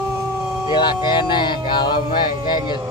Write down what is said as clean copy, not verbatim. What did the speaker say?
Lila keneh kalem we engke geus.